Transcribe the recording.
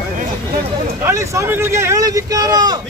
ಗಾಳಿ ಸ್ವಾಮಿಗಳಿಗೆ ಹೇಳಿ ಧಿಕ್ಕಾರ.